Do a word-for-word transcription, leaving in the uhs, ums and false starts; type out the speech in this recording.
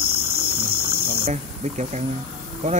Ừ, xong rồi. Bích kéo căng nha. Con.